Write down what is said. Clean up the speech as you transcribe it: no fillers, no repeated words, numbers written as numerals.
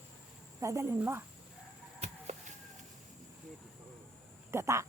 Dadalhin mo. Gata.